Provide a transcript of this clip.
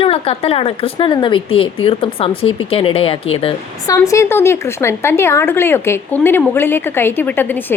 കത്തലാണ് കൃഷ്ണൻ എന്ന വ്യക്തിയെ തീർത്തും സംശയിപ്പിക്കാനിടയാക്കിയത്. സംശയം തോന്നിയ കൃഷ്ണൻ തന്റെ ആടുകളെയൊക്കെ കുന്നിന് മുകളിലേക്ക് കയറ്റിവിട്ടതിന്.